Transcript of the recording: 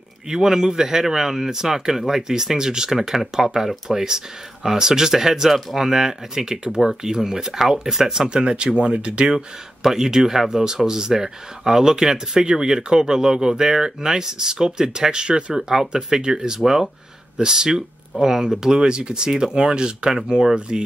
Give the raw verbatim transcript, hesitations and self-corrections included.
You want to move the head around and it's not gonna, like, these things are just gonna kind of pop out of place. Uh, so just a heads up on that. I think it could work even without if that's something that you wanted to do, but you do have those hoses there. Uh, looking at the figure, we get a Cobra logo there. Nice sculpted texture throughout the figure as well. The suit along the blue, as you can see, the orange is kind of more of the